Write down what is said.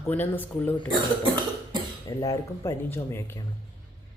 കുനൊന്ന് സ്കൂളിൽ വിട്ടിട്ടുണ്ട് കേട്ടോ. എല്ലാവർക്കും പനിയും ചുമയൊക്കെയാണ്.